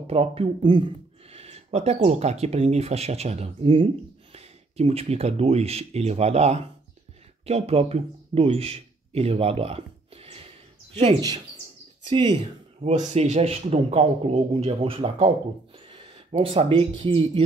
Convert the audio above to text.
O próprio 1. Vou até colocar aqui para ninguém ficar chateado. 1, que multiplica 2 elevado a A, que é o próprio 2 elevado a A. Gente, se vocês já estudam cálculo ou algum dia vão estudar cálculo, vão saber que